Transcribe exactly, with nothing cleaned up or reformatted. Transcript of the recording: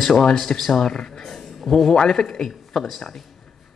سؤال، استفسار؟ هو هو على فكرة، اي تفضل أستاذي.